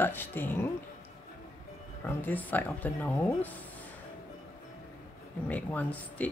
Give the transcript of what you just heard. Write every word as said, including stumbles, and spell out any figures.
Such thing from this side of the nose. You make one stitch.